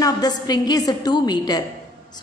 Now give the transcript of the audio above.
Of the spring is 2 meter.